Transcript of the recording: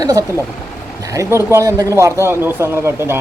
എന്റെ സത്യം പറഞ്ഞു. ഞാനിപ്പോൾ എടുക്കുവാണെങ്കിൽ എന്തെങ്കിലും വാർത്ത ന്യൂസ് അങ്ങനെ കേട്ട് ഞാൻ.